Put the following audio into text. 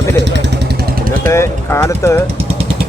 ഇന്നത്തെ കാലത്ത്.